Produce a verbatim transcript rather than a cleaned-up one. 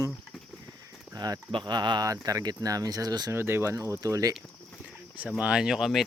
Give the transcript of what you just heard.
At baka ang target namin sa susunod ay one oh two uli. Samahan nyo kami.